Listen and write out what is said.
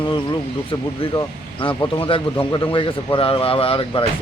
লোক ঢুকছে, বুট দিত। হ্যাঁ, প্রথমত একবার ধমকে ধমকে গেছে, পরে আরেকবার আইছে।